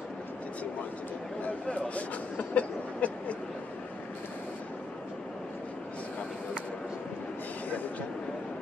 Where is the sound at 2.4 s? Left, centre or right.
Left.